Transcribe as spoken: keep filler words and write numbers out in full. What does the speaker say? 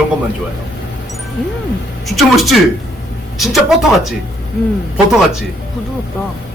것만 좋아해요. 음. 진짜 맛있지? 진짜 버터 같지? 음. 버터 같지? 부드럽다.